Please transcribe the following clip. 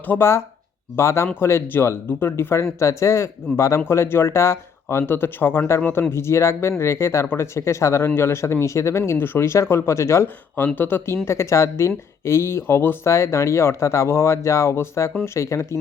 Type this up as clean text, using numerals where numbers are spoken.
অথবা বাদাম খোলের জল, দুটোর ডিফারেন্স আছে। বাদাম খোলের জলটা অন্তত 6 ঘন্টার মতন ভিজিয়ে রাখবেন, রেখে তারপরে ছেঁকে সাধারণ জলের সাথে মিশিয়ে দেবেন। কিন্তু সরিষার খোল পচা জল অন্তত 3 থেকে 4 দিন এই অবস্থায় দাঁড়িয়ে, অর্থাৎ আবহাওয়ার যা অবস্থা এখন সেইখানে 3